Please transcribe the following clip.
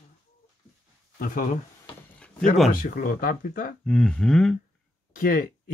Αυτό εδώ. Θέρμανση χλωοτάπητα και.